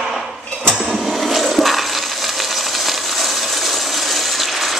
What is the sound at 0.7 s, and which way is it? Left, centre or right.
Toilet flush, centre.